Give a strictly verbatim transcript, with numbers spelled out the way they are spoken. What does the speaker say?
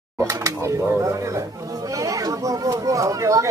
Oke, oke.